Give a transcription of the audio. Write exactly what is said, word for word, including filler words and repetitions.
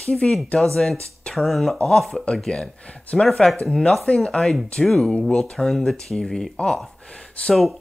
T V doesn't turn off again. As a matter of fact, nothing I do will turn the T V off. So